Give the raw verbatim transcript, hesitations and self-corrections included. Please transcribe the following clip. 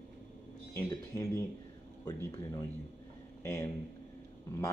Independent or dependent on you. And my